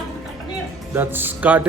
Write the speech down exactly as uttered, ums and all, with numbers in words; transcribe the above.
That's cart.